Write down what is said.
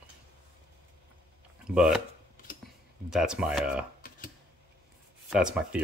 But that's my theory.